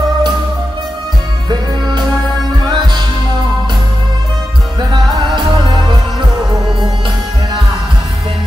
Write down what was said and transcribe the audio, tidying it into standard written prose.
They learn much more than I'll ever know. And I think.